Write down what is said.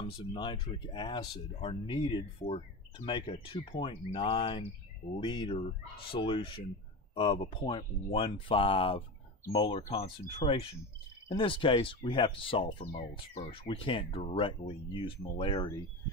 Of nitric acid are needed to make a 2.9 liter solution of a 0.15 molar concentration. In this case, we have to solve for moles first. We can't directly use molarity.